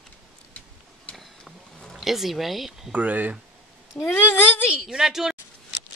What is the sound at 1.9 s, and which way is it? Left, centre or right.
Speech, centre.